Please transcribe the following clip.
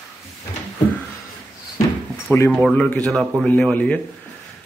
Fully modular kitchen आपको मिलने वाली है।